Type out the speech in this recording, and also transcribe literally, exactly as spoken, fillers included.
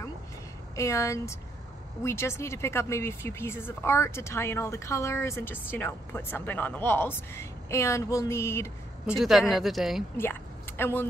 And we just need to pick up maybe a few pieces of art to tie in all the colors and just, you know, put something on the walls. And we'll need to We'll do that get, another day. Yeah. And we'll